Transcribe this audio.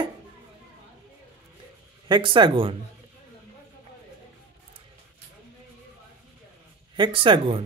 Hexagon, hexagon.